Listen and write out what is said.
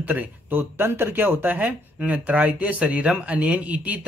तो तंत्र क्या होता है? त्रायते शरीरम अनेन इति।